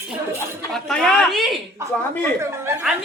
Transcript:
பார்த்தாயா? சுவாமி.